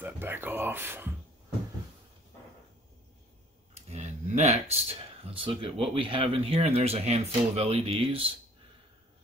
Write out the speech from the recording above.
That back off. And next, let's look at what we have in here, and there's a handful of LEDs.